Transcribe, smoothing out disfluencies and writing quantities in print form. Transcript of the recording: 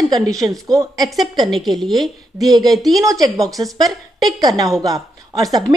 Conditions को accept करने के लिए दिए गए तीनों चेक बॉक्सेस पर टिक करना होगा और सबमिट।